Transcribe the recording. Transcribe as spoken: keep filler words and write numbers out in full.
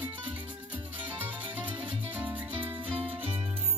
(no speech)